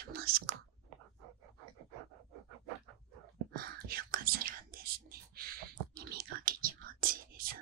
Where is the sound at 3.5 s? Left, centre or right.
Right.